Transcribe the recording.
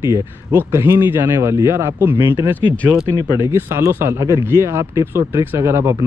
है वो कहीं नहीं जाने वाली है और आपको मेंटेनेंस की जरूरत ही नहीं पड़ेगी सालों साल। अगर ये आप टिप्स और ट्रिक्स अगर आप अपना।